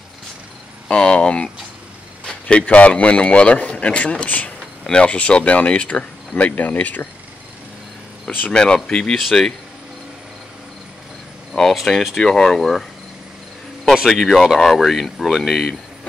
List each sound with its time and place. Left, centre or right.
0.8 s speech: centre
6.3 s speech: left
8.5 s speech: centre
11.5 s speech: centre
12.2 s speech: centre
14.0 s speech: centre